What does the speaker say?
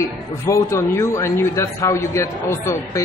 Vote on you, and that's how you get also paid.